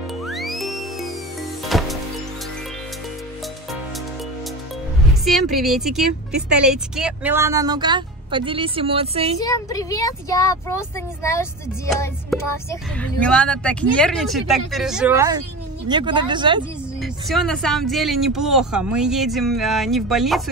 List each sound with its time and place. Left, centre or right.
0.3 s music: centre
5.2 s speech: centre
9.4 s speech: centre
17.0 s speech: centre